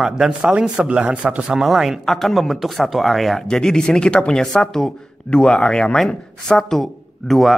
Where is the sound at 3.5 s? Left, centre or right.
Centre.